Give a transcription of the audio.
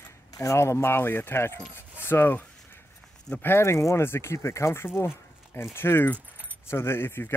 and all the MOLLE attachments. So the padding, one, is to keep it comfortable, and two, so that if you've got